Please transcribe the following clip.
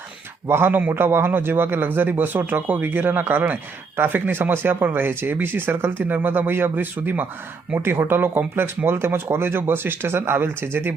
વાહનો, મોટા વાહનો જેવા કે લક્ઝરી બસો, ટ્રકો વગેરેના કારણે ટ્રાફિકની સમસ્યા પણ રહે છે. એબીસી સર્કલથી નર્મદા મૈયા બ્રિજ સુધીમાં મોટી હોટલો, કોમ્પ્લેક્સ, મોલ તેમજ કોલેજો, બસ સ્ટેશન આવેલ છે, જેથી